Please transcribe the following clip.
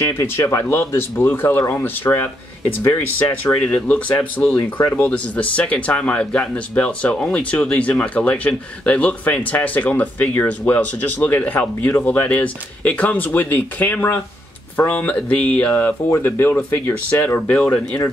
Championship. I love this blue color on the strap. It's very saturated. It looks absolutely incredible. This is the second time I have gotten this belt, so only two of these in my collection. They look fantastic on the figure as well, so just look at how beautiful that is. It comes with the camera from the for the Build-A-Figure set or build an